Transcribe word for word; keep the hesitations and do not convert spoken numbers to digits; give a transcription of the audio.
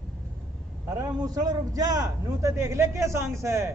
अरे मुसल रुक जा, नू तो देख ले के सांग से।